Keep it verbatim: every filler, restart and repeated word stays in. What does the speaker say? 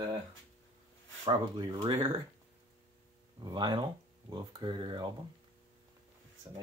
Uh, probably rare vinyl Wolf Carter album. It's a nice.